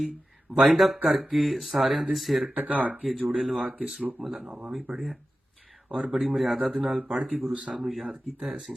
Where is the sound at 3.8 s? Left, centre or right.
Right.